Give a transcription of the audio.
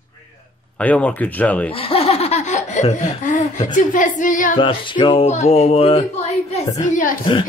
Ajo mor ky xhelli. Që 5 milion. Tash çka u bo, mo? Po i 5 milion.